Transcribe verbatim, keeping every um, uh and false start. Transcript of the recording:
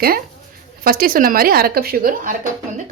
ஃபஸ்ட்டே சொன்ன மாதிரி அரை கப் சுகரும் அரை கப் வந்து.